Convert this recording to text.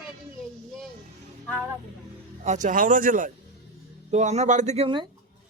আচ্ছা, হাওড়া জেলায়। তো আপনার বাড়িতে কেউ নেই?